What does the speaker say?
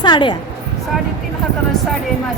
साड्या? 3500 साडी आहे माझी.